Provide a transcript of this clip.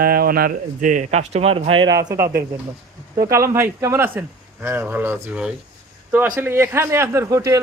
ওনার যে কাস্টমার ভাইয়েরা আছে তাদের জন্য। তো কালাম ভাই, কেমন আছেন? হ্যাঁ, ভালো আছি ভাই। তো আসলে এখানে আপনার হোটেল।